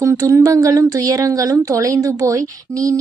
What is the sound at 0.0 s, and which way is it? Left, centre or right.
Speech, right.